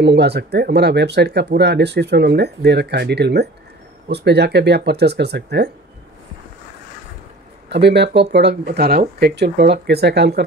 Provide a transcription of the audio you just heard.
मंगवा सकते हैं। हमारा वेबसाइट का पूरा डिस्क्रिप्शन हमने दे रखा है डिटेल में, उस पर जाके भी आप परचेस कर सकते हैं। अभी मैं आपको प्रोडक्ट बता रहा हूँ कि एक्चुअल प्रोडक्ट कैसा काम करता।